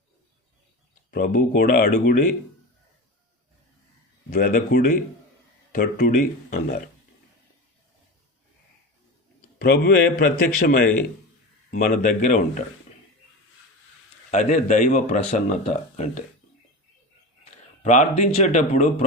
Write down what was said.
ప్రభు కూడా అడుగుడి, వెదకుడి, తట్టుడి అన్నారు. ప్రభువే ప్రత్యక్షమై మన దగ్గర ఉంటాడు. అదే దైవ ప్రసన్నత అంటే. ప్రార్థించేటప్పుడు.